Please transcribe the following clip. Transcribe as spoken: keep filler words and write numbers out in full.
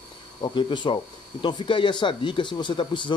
Ok, pessoal? Então fica aí essa dica se você está precisando.